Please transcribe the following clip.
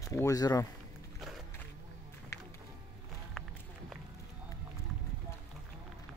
Озеро.